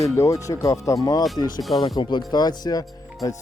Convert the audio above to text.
Льотчик, автомат і шикарна комплектація.